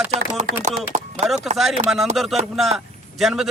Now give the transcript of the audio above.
కోరుకుంటూ మరొకసారి మనందరి తరఫున జన్మదిన.